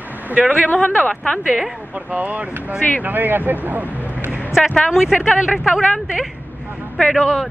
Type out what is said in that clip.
Yo creo que hemos andado bastante, ¿eh? No, por favor, no me digas eso. O sea, estaba muy cerca del restaurante, pero